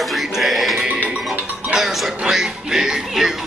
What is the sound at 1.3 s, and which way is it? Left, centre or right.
Music, centre.